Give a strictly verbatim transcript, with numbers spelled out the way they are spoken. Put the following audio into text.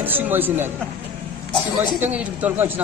SIM వచ్చింది. అది SIM వచ్చింటే ఇటు తోలుకొని వచ్చిన.